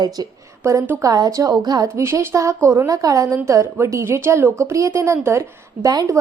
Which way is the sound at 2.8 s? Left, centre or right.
Right.